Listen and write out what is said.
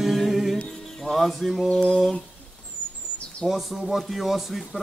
Pazimo, po suboti osvit.